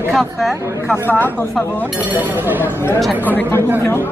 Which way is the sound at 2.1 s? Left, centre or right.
Right.